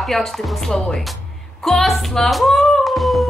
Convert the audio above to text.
Pjevat ćete ko Slavoj. Ko Slavoj!